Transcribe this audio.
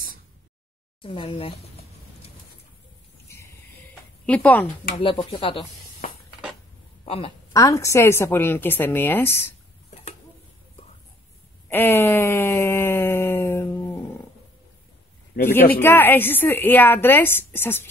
Σημαίνουνε. Λοιπόν, Να βλέπω πιο κάτω. Πάμε. Αν ξέρεις από ελληνικές ταινίες. Και Με δικά σου λόγια. γενικά εσείς οι άντρες σας.